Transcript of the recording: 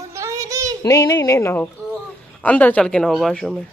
नहीं नहीं नहीं नहाओ, अंदर चल के नहाओ वॉशरूम में।